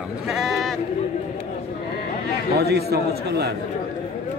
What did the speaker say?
Tojikiston qo'chqorlari.